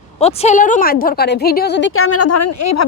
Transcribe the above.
ও ছেলেরও মারধর করে। ভিডিও যদি ক্যামেরা ধরেন এইভাবে।